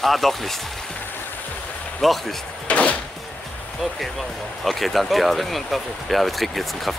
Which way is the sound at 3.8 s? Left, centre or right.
Centre.